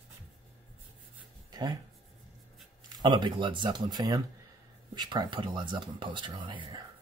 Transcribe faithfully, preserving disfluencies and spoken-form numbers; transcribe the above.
Okay. I'm a big Led Zeppelin fan. We should probably put a Led Zeppelin poster on here.